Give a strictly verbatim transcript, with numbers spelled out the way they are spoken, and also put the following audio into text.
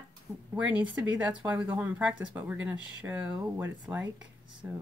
Where it needs to be. That's why we go home and practice, but we're gonna show what it's like. So.